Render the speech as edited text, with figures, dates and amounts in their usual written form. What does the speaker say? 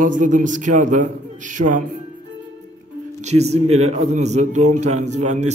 Hazırladığımız kağıda şu an çizdiğim yere adınızı, doğum tarihinizi ve anne